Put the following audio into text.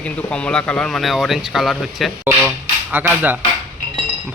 কিন্তু কমলা কালার, মানে orange colour হচ্ছে। তো আকাশ দা।